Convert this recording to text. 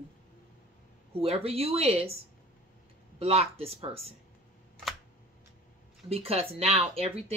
Whoever you is, block this person. Because now everything